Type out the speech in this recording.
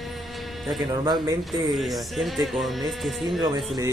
Ya que normalmente a gente con este síndrome se le